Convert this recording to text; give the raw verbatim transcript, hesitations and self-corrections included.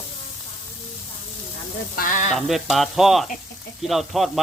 ตามด้วยปลา ตามด้วยปลาทอดที่เราทอดมา